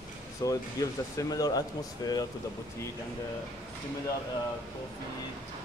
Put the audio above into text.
So it gives a similar atmosphere to the boutique and a similar coffee.